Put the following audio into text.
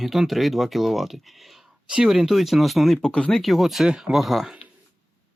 Магнітон 3,2 кВт. Всі орієнтуються на основний показник його – це вага.